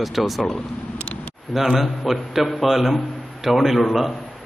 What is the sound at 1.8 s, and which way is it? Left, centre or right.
A man's voice, centre.